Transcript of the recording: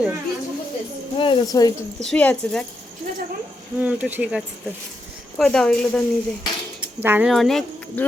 হ্যাঁ, শরীরটা শুয়ে আছে দেখ। তো ঠিক আছে তো। কই দাও, এগুলো দাও, নিয়ে যাই। ধানের অনেক।